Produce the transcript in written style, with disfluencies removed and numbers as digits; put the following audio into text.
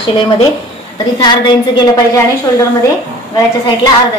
शिलाईमध्ये तर इथं अर्धा इंच गेलं पाहिजे आणि शोल्डरमध्ये गळ्याच्या साईडला अर्धा.